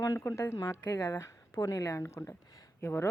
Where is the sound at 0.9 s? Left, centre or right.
Left.